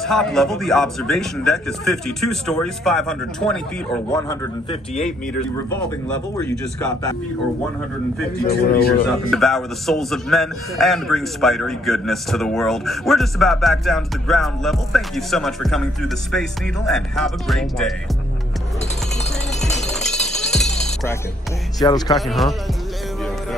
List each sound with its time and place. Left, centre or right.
0.0 s a man's voice: centre
4.3 s a man's voice: left
6.3 s speech: centre
8.4 s speech: left
9.3 s a man's voice: centre
19.9 s a sound: centre
20.8 s music: centre
21.7 s speech: centre
22.1 s a man's voice: centre